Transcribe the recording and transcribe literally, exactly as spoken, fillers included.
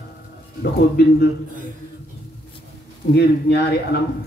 Da ko bind ngir ñaari anam.